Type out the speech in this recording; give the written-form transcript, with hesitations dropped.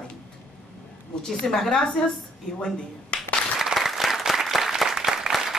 Muchísimas gracias y buen día.